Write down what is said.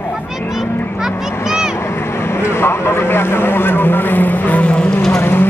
Han fick gul! Sandholt i täten håller undan.